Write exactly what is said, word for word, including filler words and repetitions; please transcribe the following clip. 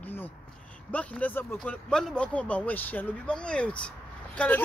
Bino bakende aza boye, bano bakoma baweshi, alobi bango eyo ti kala.